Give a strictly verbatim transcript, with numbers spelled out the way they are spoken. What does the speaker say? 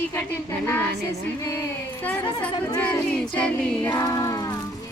కటిత నాశ శివే సరసకు చలి చలియా.